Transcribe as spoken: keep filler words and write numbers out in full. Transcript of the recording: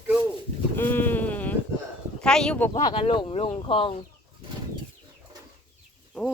Go. อืมใครอยู่บ่พากันลงลงคลอง